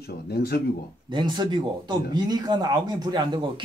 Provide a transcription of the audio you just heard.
그렇죠. 냉습이고. 냉습이고 또 예. 미니까는 아궁이 불이 안 되고.